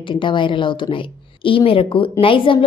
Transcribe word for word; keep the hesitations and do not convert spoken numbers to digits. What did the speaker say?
నెట్టింట వైరల్ అవుతున్నాయి. ఈ మేరకు నైజాంలో.